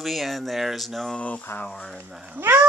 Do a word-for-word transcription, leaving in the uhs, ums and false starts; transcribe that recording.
And there's no power in the house. No.